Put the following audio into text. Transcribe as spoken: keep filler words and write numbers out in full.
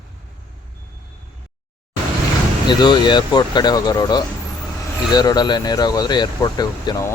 ಇದು ಏರ್ಪೋರ್ಟ್ ಕಡೆ ಹೋಗೋ ರೋಡು. ಇದೇ ರೋಡಲ್ಲೇ ನೇರವಾಗಿ ಹೋದರೆ ಏರ್ಪೋರ್ಟಿಗೆ ಹೋಗ್ತೀವಿ ನಾವು.